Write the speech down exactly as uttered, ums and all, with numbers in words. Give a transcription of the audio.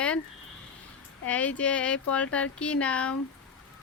এই যে এই ফলটার কি নাম?